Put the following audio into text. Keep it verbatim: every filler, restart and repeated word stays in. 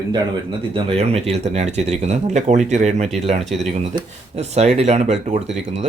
പ്രിന്റാണ് വരുന്നത്. ഇത് rayon material തന്നെയാണ് ചെയ്തിരിക്കുന്നത്. നല്ല ക്വാളിറ്റി റയോൺ മെറ്റീരിയലാണ് ചെയ്തിരിക്കുന്നത്. സൈഡിലാണ് ബെൽറ്റ് കൊടുത്തിരിക്കുന്നത്.